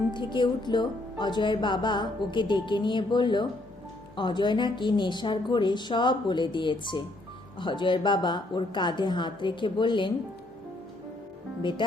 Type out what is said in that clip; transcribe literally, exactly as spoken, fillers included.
থেকে উঠল, অজয়ের বাবা ওকে ডেকে নিয়ে বলল, অজয় নাকি নেশার ঘোরে সব বলে দিয়েছে। অজয়ের বাবা ওর কাঁধে হাত রেখে বললেন, বেটা।